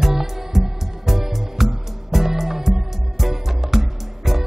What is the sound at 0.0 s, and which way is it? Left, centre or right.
Music, centre.